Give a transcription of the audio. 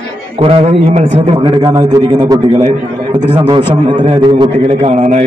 കൂടാതെ ഈ മത്സരത്തിൽ പങ്കെടുക്കാനായി എത്തിയിരിക്കുന്ന കുട്ടികളെ ഒത്തിരി സന്തോഷം, ഇത്രയധികം കുട്ടികളെ കാണാനായി.